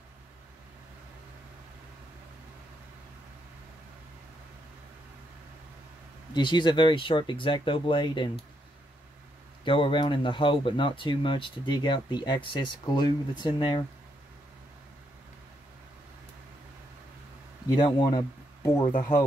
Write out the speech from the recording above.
Just use a very sharp X-Acto blade and go around in the hole, but not too much to dig out the excess glue that's in there. You don't want to bore the hole.